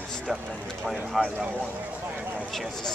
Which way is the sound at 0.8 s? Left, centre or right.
Centre.